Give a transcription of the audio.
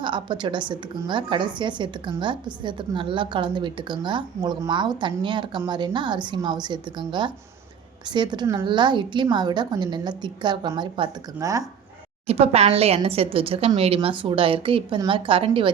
அப்பச்சோடா சேர்த்துக்குங்க. கடைசியாக சேர்த்துக்கோங்க. இப்போ சேர்த்துட்டு நல்லா கலந்து விட்டுக்கோங்க. உங்களுக்கு மாவு தண்ணியாக இருக்க மாதிரின்னா அரிசி மாவு சேர்த்துக்கோங்க. சேர்த்துட்டு நல்லா இட்லி மாவை விட கொஞ்சம் நல்லா திக்காக இருக்கிற மாதிரி பார்த்துக்குங்க. இப்போ பேனில் எண்ணெய் சேர்த்து வச்சுருக்கேன். மீடியமாக சூடாக இருக்குது. இப்போ இந்த மாதிரி கரண்டி.